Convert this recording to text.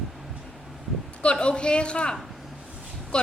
กดโอเคค่ะ